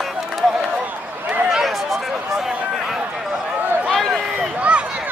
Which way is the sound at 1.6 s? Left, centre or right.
Centre.